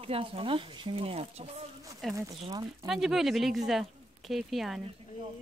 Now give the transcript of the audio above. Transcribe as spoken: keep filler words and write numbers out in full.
Sonra şömine yapacağız. Evet. O zaman Bence böyle bile güzel. Keyfi yani.